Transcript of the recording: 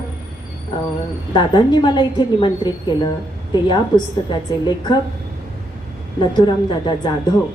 दादांनी मला इथे निमंत्रित केलं ते या पुस्तकाचे लेखक नथुराम दादा जाधव.